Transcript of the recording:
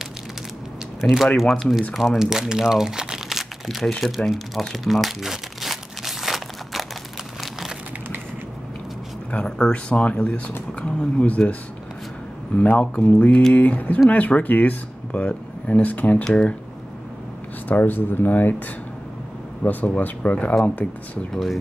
If anybody wants some of these commons, let me know. If you pay shipping, I'll ship them out to you. Got an Ersan Ilyasova common. Who is this? Malcolm Lee. These are nice rookies, but Enes Kanter, Stars of the Night, Russell Westbrook. I don't think this is really